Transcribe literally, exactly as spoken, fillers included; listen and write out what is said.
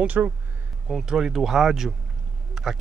Control, controle do rádio.